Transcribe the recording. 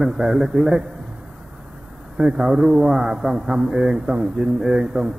ตั้งแต่เล็กๆให้เขารู้ว่าต้องทำเองต้องกินเองต้อง